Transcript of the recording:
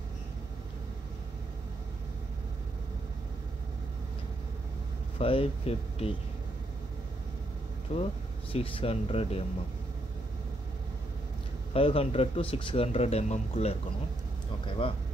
550 to 600 mm, 500 to 600 mmக்குள்ளே இருக்கணும். ஓகேவா?